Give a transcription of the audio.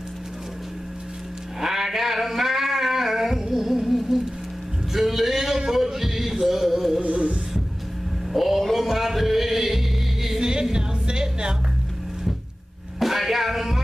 I got a mind to live for Jesus all of my days. Say it now, say it now. I got a mind.